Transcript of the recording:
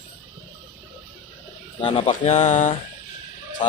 Nah, nampaknya